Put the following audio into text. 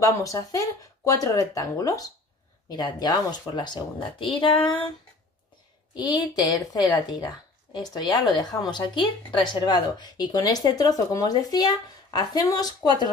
Vamos a hacer 4 rectángulos. Mirad, ya vamos por la segunda tira y tercera tira. Esto ya lo dejamos aquí reservado. Y con este trozo, como os decía, hacemos 4